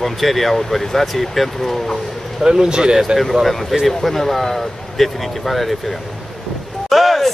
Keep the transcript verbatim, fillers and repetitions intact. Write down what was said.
Vom cere autorizații pentru prelungire, protest, pentru prelungire până la definitivarea referendumului.